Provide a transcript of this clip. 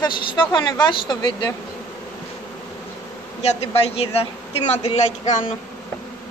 Θα σας το έχω ανεβάσει το βίντεο για την παγίδα. Τι μαντιλάκι κάνω.